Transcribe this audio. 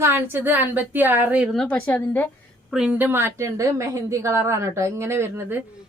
കാണിച്ചത് 56 ആയിരുന്നു. പക്ഷെ അതിന്റെ പ്രിന്റ് മാറ്റമുണ്ട്. മെഹന്തി കളറാണ് കേട്ടോ ഇങ്ങനെ വരുന്നത്.